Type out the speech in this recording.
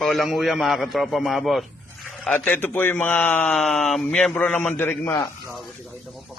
Languya, mga katropa, mga boss. At ito po yung mga miyembro ng Mandirigma.